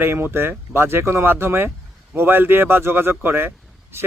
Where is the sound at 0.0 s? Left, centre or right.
Right.